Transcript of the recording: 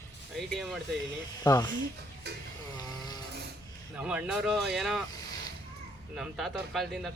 ITI ಮಾಡ್ತಾಯಿದ್ದೀನಿ. ನಮ್ಮ ಅಣ್ಣವರು ಏನೋ ನಮ್ಮ ತಾತವ್ರ ಕಾಲದಿಂದ.